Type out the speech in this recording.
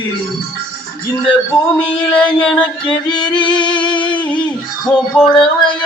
இந்த பூமியில எனக்கு எதிரி உன் புடவைய.